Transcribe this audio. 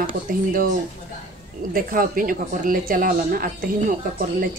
ᱠᱚ ᱛᱮᱦᱮᱧ ᱫᱚ ᱫᱮᱠᱷᱟᱣ ᱟᱯᱮᱭᱟᱹᱧ ᱚᱠᱟ ᱠᱚᱨᱮ ᱞᱮ ᱪᱟᱞᱟᱣ ᱞᱮᱱᱟ ᱟᱨ ᱛᱮᱦᱮᱧ ᱦᱚᱸ ᱚᱠᱟ ᱠᱚᱨᱮ ᱞᱮ᱾